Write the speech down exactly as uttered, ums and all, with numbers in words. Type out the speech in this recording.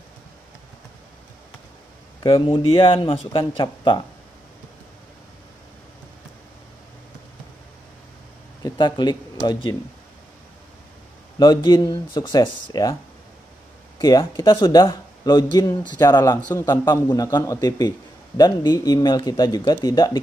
Kemudian masukkan captcha. Kita klik login. Login sukses ya. Oke ya, kita sudah login secara langsung tanpa menggunakan O T P. Dan di email kita juga tidak di